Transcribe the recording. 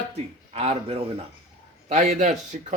আর বেরোবে না। তাই এদের শিক্ষক।